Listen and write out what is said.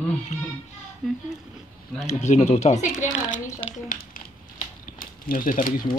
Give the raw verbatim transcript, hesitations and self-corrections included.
Pensé que no te gustaba. Ese crema de vainilla, sí. No sé, está riquísimo.